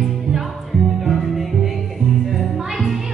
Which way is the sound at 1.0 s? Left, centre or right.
Centre.